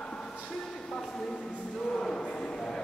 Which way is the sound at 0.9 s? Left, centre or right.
Centre.